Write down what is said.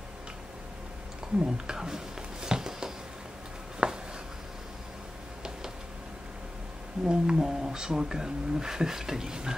Come on, carrot. One more, so again, 15.